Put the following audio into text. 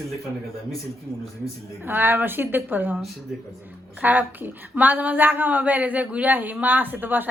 মিছিল কি মনে হচ্ছে, মিছিল দেখে। আর আবার শীত দেখতে পারলাম। শীত দেখবার জন্য। খারাপ কি, মাঝে মাঝে আগামা বেড়ে যে ঘুরে আহি, মা আছে তো বাসায়।